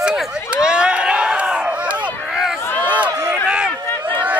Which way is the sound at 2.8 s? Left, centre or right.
Centre.